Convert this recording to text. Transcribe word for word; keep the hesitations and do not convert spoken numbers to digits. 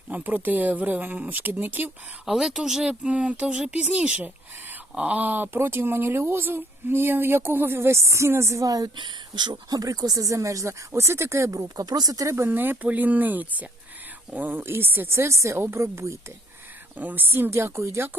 Проти вре- шкідників, але то вже, м, то вже пізніше. А проти моніліозу, я- якого весь всі називають, що абрикоса замерзла, оце така обробка. Просто треба не полінитися. О, і все це все обробити. О, всім дякую, дякую.